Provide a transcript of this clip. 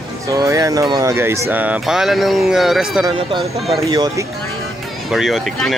So ayan no mga guys, pangalan ng restaurant na to, ano to? Barriotic? Barriotic. Tingnan.